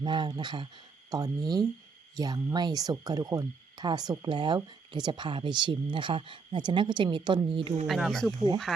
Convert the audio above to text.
มากนะคะ ตอนนี้ยังไม่สุกค่ะทุกคน ถ้าสุกแล้วเดี๋ยวจะพาไปชิมนะคะ หลังจากนั้นก็จะมีต้นนี้ด้วย อันนี้คือภูพ